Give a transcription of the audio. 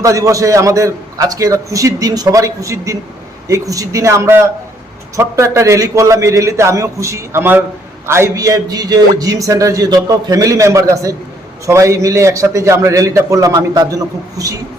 দিবসে আমাদের আজকে খুশির দিন, সবারই খুশির দিন। এই খুশির দিনে আমরা ছোট্ট একটা র্যালি করলাম। এই র্যালিতে আমিও খুশি। আমার আইবিএফজি যে জিম সেন্টার যে যত ফ্যামিলি মেম্বার আছে সবাই মিলে একসাথে যে আমরা র্যালিটা করলাম, আমি তার জন্য খুব খুশি।